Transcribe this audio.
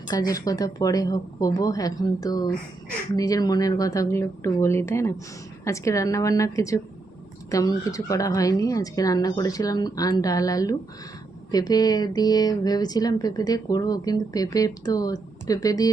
কাজের কথা পরে হোক করবো, এখন তো নিজের মনের কথাগুলো একটু বলি, তাই না? আজকে রান্নাবান্না তেমন কিছু করা হয়নি। আজকে রান্না করেছিলাম ডাল আলু পেঁপে দিয়ে, ভেবেছিলাম পেঁপে দিয়ে করবো, কিন্তু পেঁপে দিয়ে।